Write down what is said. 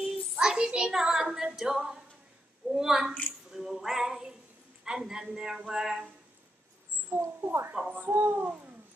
Sitting on the door. One flew away, and then there were four. Four.